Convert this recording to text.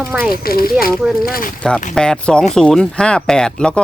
ไม้ขึ้นเลี้ยงเพิ่นนำ ครับ 82058 แล้วก็